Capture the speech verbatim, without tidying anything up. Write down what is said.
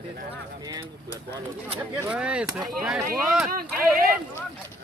เฮ้ยเสือกง่ายโพด ใจเย็น